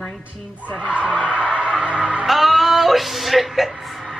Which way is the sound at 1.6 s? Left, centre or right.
Right.